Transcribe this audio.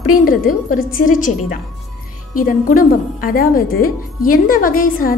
அப்படின்றது ஒரு சிறு செடி தான். இதன் குடும்பம், அதாவது எந்த வகையை.